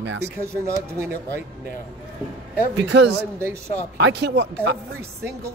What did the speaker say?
Mask. Because you're not doing it right now. Every time they shop here, I can't walk. Every single